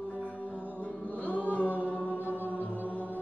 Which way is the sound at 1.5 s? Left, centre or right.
Left.